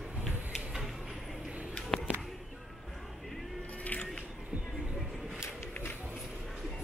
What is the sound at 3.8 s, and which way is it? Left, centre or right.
Biting, left.